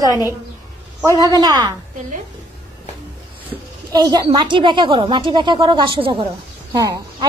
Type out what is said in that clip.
হয়নি, ওইভাবে না, এই মাটি ব্যাখ্যা করো, মাটি ব্যাখ্যা করো, গা সোজা করো। হ্যাঁ।